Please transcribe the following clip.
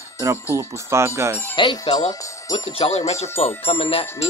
Then I pull up with 5 guys. Hey fella, with the Jolly Rancher flow coming at me.